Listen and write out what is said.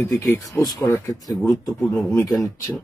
দুর্নীতিকে expose করার ক্ষেত্রে গুরুত্বপূর্ণ ভূমিকা নিচ্ছেন।